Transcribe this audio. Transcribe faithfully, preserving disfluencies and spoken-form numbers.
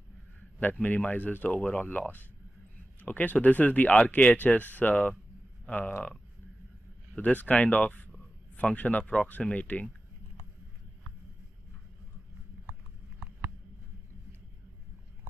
That minimizes the overall loss. Okay, so this is the R K H S, uh, uh, so this kind of function approximating.